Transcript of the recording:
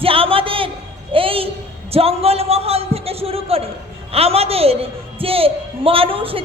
যে আমাদের এই জঙ্গলমহল থেকে শুরু করে আমাদের যে মানুষ।